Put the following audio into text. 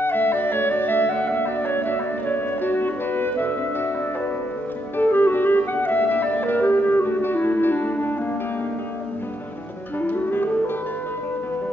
(no speech)